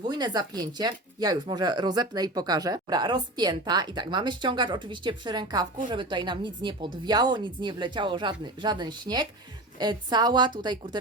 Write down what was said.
Podwójne zapięcie. Ja już może rozepnę i pokażę. Dobra, rozpięta. I tak, mamy ściągacz oczywiście przy rękawku, żeby tutaj nam nic nie podwiało, nic nie wleciało, żaden śnieg. Cała tutaj kurteczka.